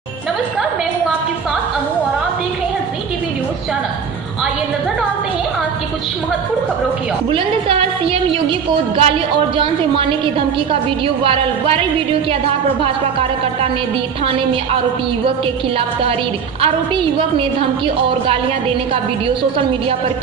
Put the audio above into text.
नमस्कार, मैं हूं आपके साथ अनु और आप देख रहे हैं Zee TV news channel. आइए नजर डालते हैं आज की कुछ महत्वपूर्ण खबरों की ओर। बुलंदशहर सीएम योगी को गाली और जान से मारने की धमकी का video viral. Viral video के आधार पर भाजपा कार्यकर्ता ने दी थाने में आरोपी युवक के खिलाफ तहरीर। आरोपी युवक ने धमकी और गालियां देने का video social media पर।